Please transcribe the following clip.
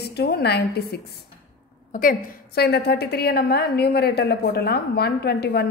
To 96. Okay, so இந்த 33 நம்ம நியூமரேட்டரில் போடலாம். 121.